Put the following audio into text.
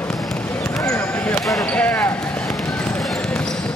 Damn, give me a better pass.